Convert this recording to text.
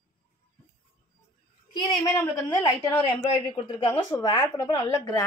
கீழேயுமே நம்மளுக்கு வந்து லைட்டான ஒரு எம்ப்ராய்டரி கொடுத்துருக்காங்க. ஸோ வேர் பண்ணப்போ நல்லா.